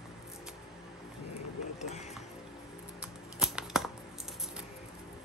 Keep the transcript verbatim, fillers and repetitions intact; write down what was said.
Ano ba ito?